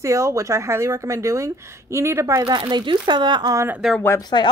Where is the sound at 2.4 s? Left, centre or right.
Right.